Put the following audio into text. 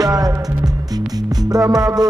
Right. But I'm a go.